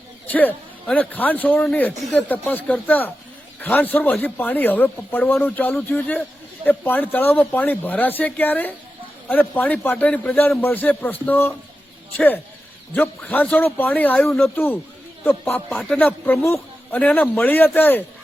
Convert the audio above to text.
છે. અને ખાન સરોવરની હકીકત તપાસ કરતા ખાન સરોવર હજી પાણી હવે પડવાનું ચાલુ થયું છે. એ પાણી તળાવમાં પાણી ભરાશે ક્યારે અને પાણી પાટણની પ્રજાને મળશે, પ્રશ્ન છે. જો ખાન સરોવરનું પાણી આવ્યું નહોતું તો પાટણના પ્રમુખ અને એના મળિયાતાએ.